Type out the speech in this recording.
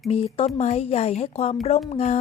มีต้นไม้ใหญ่ให้ความร่มเงา